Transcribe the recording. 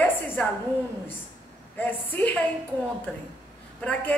Esses alunos se reencontrem, para que